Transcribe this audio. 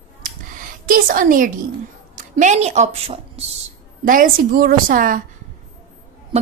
Kiss on a ring. Many options. Dahil siguro sa